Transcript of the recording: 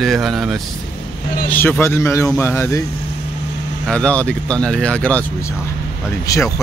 ليها. نعم شوف هذه المعلومة هذه، هذا غادي قطعنا ليها gratuit. ها غادي نمشيو.